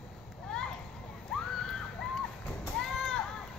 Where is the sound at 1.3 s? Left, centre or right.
Centre.